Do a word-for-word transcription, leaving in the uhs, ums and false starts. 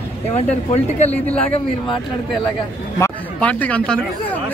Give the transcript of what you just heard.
ఏమంటారు, పొలిటికల్ ఇదిలాగా మీరు మాట్లాడితే ఎలాగా? పార్టీకి అంత.